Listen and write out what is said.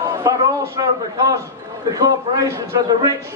But also because the corporations and the rich.